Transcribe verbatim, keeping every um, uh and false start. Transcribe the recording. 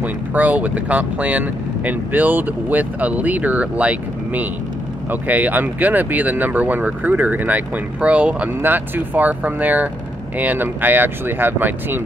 iCoin Pro with the comp plan and build with a leader like me. Okay, I'm gonna be the number one recruiter in iCoin Pro. I'm not too far from there, and I'm, I actually have my team.